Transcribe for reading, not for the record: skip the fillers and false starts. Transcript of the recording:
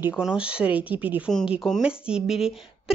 Riconoscere i tipi di funghi commestibili.